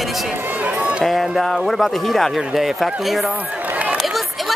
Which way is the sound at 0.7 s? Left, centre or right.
Right.